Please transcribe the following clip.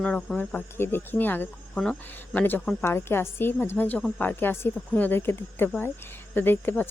রকমের পাখি দেখিনি আগে কখনো। মানে যখন পার্কে আসি, মাঝে মাঝে যখন পার্কে আসি তখনই ওদেরকে দেখতে পাই। তো দেখতে পাচ্ছি।